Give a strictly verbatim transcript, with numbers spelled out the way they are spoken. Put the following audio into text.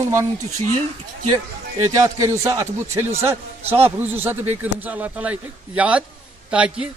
वनुन तह यी कि एहतियात करियो सा, अथ बुत छलियो सा, साफ रूजियो सा तो बेय करियो सा अल्लाह ताला याद ताकि।